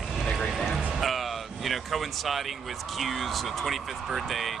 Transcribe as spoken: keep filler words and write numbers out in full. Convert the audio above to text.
They're great bands. Uh, you know, coinciding with Q's twenty-fifth birthday.